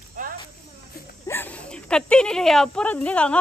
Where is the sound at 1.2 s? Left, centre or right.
Centre.